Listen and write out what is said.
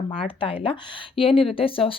ಮಾಡ್ತಾ ಇಲ್ಲ. ಏನಿರುತ್ತೆ, ಸೊ.